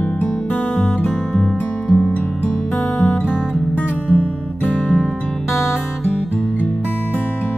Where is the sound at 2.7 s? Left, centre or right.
Left.